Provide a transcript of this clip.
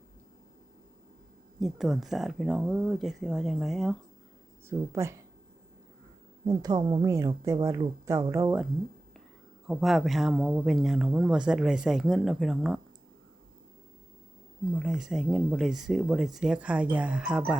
อีโตนชาติพี่น้องเอ้ย จักสิว่าจั่งใด เอ้า สู้ไป เงินทองบ่มีดอก แต่ว่าลูกเต้าลาว เขาพาไปหาหมอบ่เป็นหยังดอก มันบ่ได้ใช้เงินเนาะพี่น้องเนาะ บ่ได้ใช้เงิน บ่ได้ซื้อ บ่ได้เสียค่ายาค่าบ้าน